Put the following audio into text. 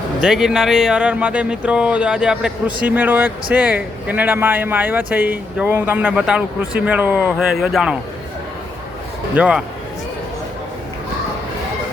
જય ગિરનારી, હર હર મહાદેવ. મિત્રો, આજે આપણે કૃષિ મેળો એક છે કેનેડામાં, એમાં આવ્યા છે. ઈ જો હું તમને બતાડું, કૃષિ મેળો છે યોજાણો. જો.